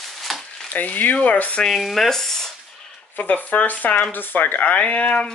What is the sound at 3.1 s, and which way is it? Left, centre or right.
Speech, left.